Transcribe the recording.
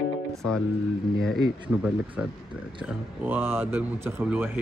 صار النهائي، شنو بان لك في هذا التأهل؟ وهذا المنتخب الوحيد.